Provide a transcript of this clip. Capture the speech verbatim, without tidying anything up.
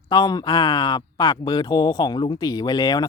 ต้อมอ่าปากเบอร์โทรของลุงตีไว้แล้วนะ